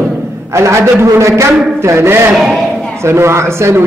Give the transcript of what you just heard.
العدد هنا كم؟ 3.